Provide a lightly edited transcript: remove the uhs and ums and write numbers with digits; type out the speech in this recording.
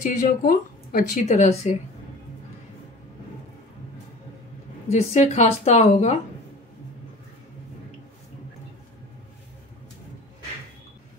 चीज़ों को अच्छी तरह से, जिससे खास्ता होगा।